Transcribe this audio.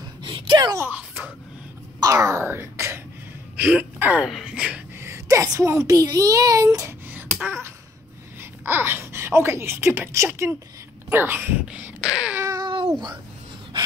Get off! Arg! Arg! This won't be the end! Okay, you stupid chicken. Ow!